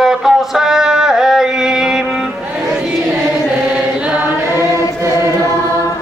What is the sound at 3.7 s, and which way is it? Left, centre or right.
Chant, right.